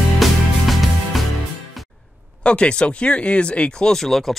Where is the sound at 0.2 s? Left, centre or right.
Centre.